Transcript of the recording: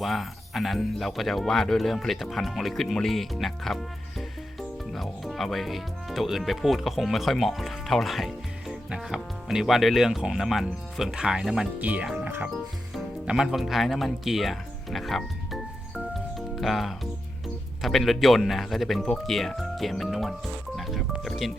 ว่าอันนั้นเราก็จะว่าด้วยเรื่องผลิตภัณฑ์ของ Liqui Moly นะครับ เราเอาไปตัวอื่นไปพูดก็คงไม่ค่อยเหมาะเท่าไหร่ นะครับ วันนี้ว่าด้วยเรื่องของน้ำมันเฟืองท้ายน้ำมันเกียร์นะครับ น้ำมันเฟืองท้ายน้ำมันเกียร์นะครับ ก็ ถ้าเป็นรถยนต์นะก็จะเป็นพวกเกียร์ manual นะครับจะกิน